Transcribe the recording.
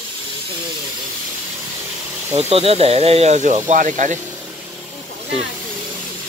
Rồi tôi sẽ để đây rửa qua đi cái đi. Thì.